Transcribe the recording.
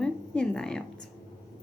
Yeniden yaptım.